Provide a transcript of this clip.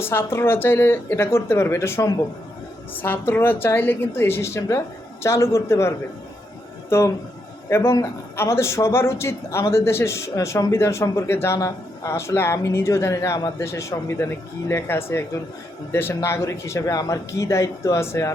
ছাত্ররা চাইলে এটা করতে পারবে, এটা সম্ভব। ছাত্ররা চাইলে কিন্তু এই সিস্টেমটা চালু করতে পারবে। তো এবং আমাদের সবার উচিত আমাদের দেশের সংবিধান সম্পর্কে জানা। আসলে আমি নিজেও জানি না আমার দেশের সংবিধানে কী লেখা আছে, একজন দেশের নাগরিক হিসেবে আমার কী দায়িত্ব আছে।